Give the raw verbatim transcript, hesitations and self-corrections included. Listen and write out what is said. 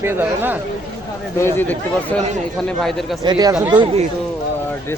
পেয়ে যাবে না। তো এই যে দেখতে পাচ্ছেন, এখানে ভাইদের কাছে এটি আছে দুই পিস। ড্রেস।